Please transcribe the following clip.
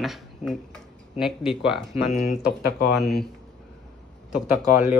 นะ เน็กดีกว่า มันตกตะกอนเร็ว